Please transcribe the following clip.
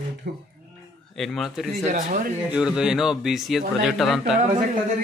ಏನು ಮಾಡ್ತೀರಿ ರಿಸರ್ಚ್? ಇವ್ರದ್ದು ಏನೋ BCS project ಅದಂತ.